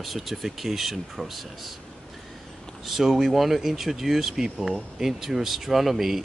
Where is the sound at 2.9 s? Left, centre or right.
Centre.